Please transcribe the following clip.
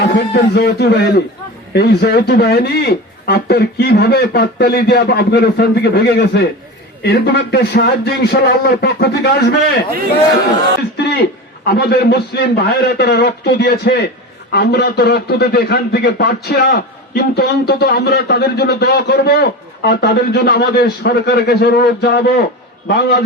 কাফেরদের যৌথ বাহিনী, এই যৌথ বাহিনী আপনার কিভাবে পাততালি দিয়ে আফগানিস্তান থেকে ভেঙে গেছে, এরকম একটা সাহায্য ইনশাআল্লাহ আল্লাহর পক্ষ থেকে আসবে। স্ত্রী আমাদের মুসলিম ভাইয়েরা তারা রক্ত দিয়েছে, আমরা তো রক্ত দিতে এখান থেকে পারছি না, কিন্তু অন্তত আমরা তাদের জন্য দোয়া করব আর তাদের জন্য আমাদের সরকারের কাছে অনুরোধ জানাবো। বাংলাদেশ।